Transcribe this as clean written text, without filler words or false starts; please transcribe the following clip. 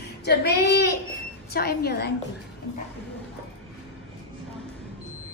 Chuẩn bị. Cho em nhờ anh. Anh tắt cái.